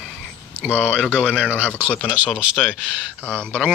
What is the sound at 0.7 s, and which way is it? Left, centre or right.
Speech, left.